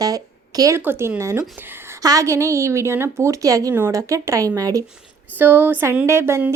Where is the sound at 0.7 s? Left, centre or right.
Right.